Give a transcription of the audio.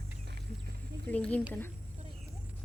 ᱞᱤᱸᱜᱤᱱ ᱠᱟᱱᱟ᱾